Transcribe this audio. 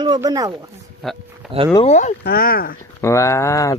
હલવો બનાવો. હલવો? હા. વાહ.